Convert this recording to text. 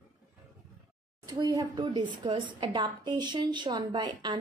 We have to discuss adaptation shown by